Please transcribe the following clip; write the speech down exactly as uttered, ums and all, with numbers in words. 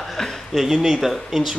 Yeah, you need that inch.